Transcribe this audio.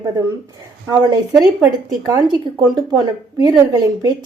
என்பதும் அவனை சிறைப்படுத்தி காஞ்சிக்கு கொண்டு போன வீரர்களின் பேச்சு.